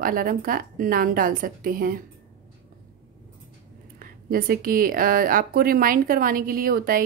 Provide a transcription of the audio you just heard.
Alarm का नाम डाल सकते हैं। जैसे कि आपको रिमाइंड करवाने के लिए होता है।